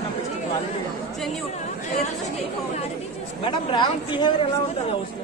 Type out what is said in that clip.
Genuine, ఏదైనా straight forward. Madam, Revanth behaviour ఎలా ఉంటుంది హౌస్?